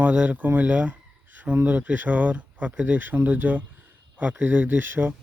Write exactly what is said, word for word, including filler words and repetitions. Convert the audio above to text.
আমাদের কুমিল্লা সুন্দর একটি শহর, প্রাকৃতিক সৌন্দর্য, প্রাকৃতিক দৃশ্য।